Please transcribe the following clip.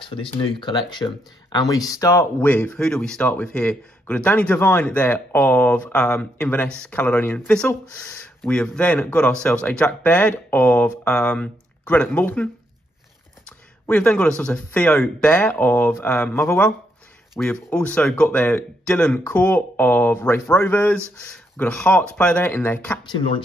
For this new collection. And we start with, who do we start with here? Got a Danny Devine there of Inverness Caledonian Thistle. We have then got ourselves a Jack Baird of Greenock Morton. We have then got ourselves a Theo Bear of Motherwell. We have also got their Dylan Core of Raith Rovers. We've got a Hearts player there in their captain, Lawrence.